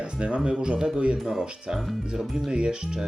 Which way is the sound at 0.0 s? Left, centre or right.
Right.